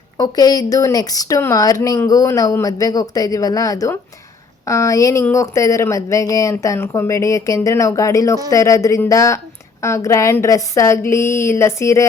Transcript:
Okay, ಇದು next morning ನಾವು ಮದುವೆಗೆ ಹೋಗ್ತಾ ಇದ್ದೀವಲ್ಲ ಅದು. ಏನು ಹಿಂಗೆ ಹೋಗ್ತಾ ಇದ್ದಾರೆ ಮದುವೆಗೆ ಅಂತ ಅಂದ್ಕೊಬೇಡಿ, ಯಾಕೆಂದರೆ ನಾವು ಗಾಡೀಲಿ ಹೋಗ್ತಾ ಇರೋದ್ರಿಂದ ಗ್ರ್ಯಾಂಡ್ ಡ್ರೆಸ್ ಆಗಲಿ ಇಲ್ಲ ಸೀರೆ.